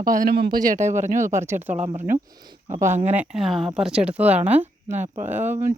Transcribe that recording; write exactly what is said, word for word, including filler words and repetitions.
അപ്പോൾ അതിന് മുമ്പ് ചേട്ടായി പറഞ്ഞു അത് പറിച്ചെടുത്തോളാൻ പറഞ്ഞു. അപ്പോൾ അങ്ങനെ പറിച്ചെടുത്തതാണ്. അപ്പോൾ.